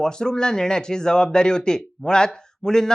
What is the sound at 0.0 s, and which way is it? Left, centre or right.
Speech, centre.